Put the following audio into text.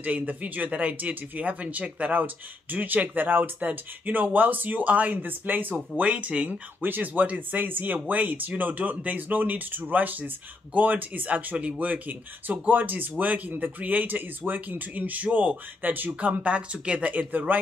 In the video that I did, if you haven't checked that out, do check that out. That, you know, whilst you are in this place of waiting, which is what it says here, wait, you know, don't, there's no need to rush this. God is actually working. So God is working, the Creator is working to ensure that you come back together at the right